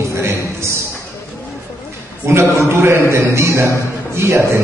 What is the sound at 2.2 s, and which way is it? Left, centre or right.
A man's voice, right.